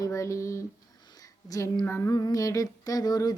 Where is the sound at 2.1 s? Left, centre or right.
Left.